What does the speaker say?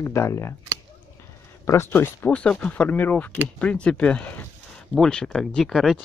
Далее. Простой способ формировки. В принципе, больше как декоративный.